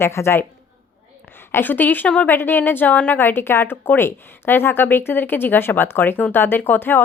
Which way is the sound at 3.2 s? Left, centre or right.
Left.